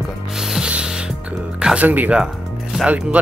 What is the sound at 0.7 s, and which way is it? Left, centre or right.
Ratchet, centre.